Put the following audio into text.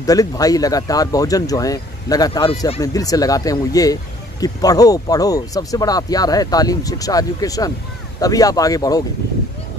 दलित भाई लगातार, बहुजन जो हैं लगातार उसे अपने दिल से लगाते हैं, वो ये कि पढ़ो पढ़ो, सबसे बड़ा हथियार है तालीम, शिक्षा, एजुकेशन, तभी आप आगे बढ़ोगे।